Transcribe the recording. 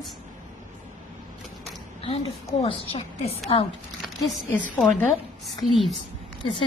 And of course, check this out. This is for the sleeves. This